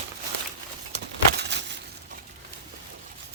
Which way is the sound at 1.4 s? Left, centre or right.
Right.